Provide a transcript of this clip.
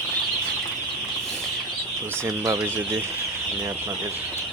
তো সেমভাবে যদি আমি আপনাদের